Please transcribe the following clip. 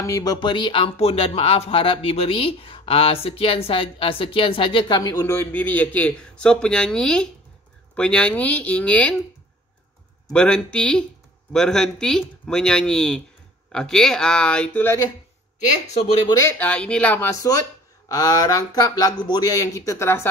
Kami berperi, ampun dan maaf harap diberi. Sekian saja kami undur diri. Okey. So penyanyi ingin berhenti menyanyi. Okey, itulah dia. Okey, so murid-murid, inilah maksud rangkap lagu Boria yang kita telah